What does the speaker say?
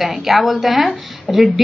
हैं। क्या बोलते हैं?